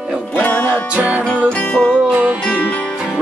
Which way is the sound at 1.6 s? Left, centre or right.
Left.